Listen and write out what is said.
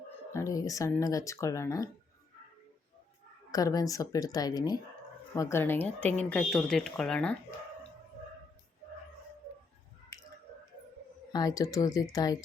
ನೋಡಿ, ಈಗ ಸಣ್ಣಗೆ ಹಚ್ಕೊಳ್ಳೋಣ. ಕರ್ಬೇವಿನ ಸೊಪ್ಪು ಇಡ್ತಾಯಿದ್ದೀನಿ ಒಗ್ಗರಣೆಗೆ. ತೆಂಗಿನಕಾಯಿ ತುರಿದಿಟ್ಕೊಳ್ಳೋಣ. ಆಯಿತು, ತುರಿದಿತ್ತಾಯಿತು.